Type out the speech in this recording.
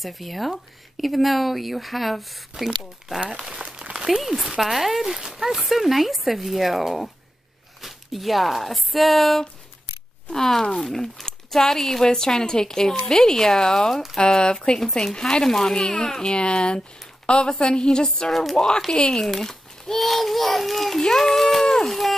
Of you, even though you have crinkled that. Thanks, bud. That's so nice of you. Yeah, so, Daddy was trying to take a video of Clayton saying hi to Mommy, and all of a sudden he just started walking. Yeah.